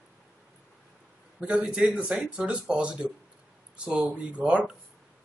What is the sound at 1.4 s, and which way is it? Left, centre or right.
A woman's voice, centre.